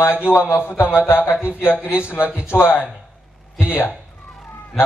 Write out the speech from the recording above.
Mwagiwa mafuta matakatifu ya Krisma kichwani pia. Na.